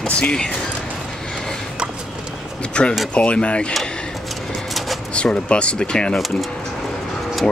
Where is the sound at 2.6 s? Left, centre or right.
Left.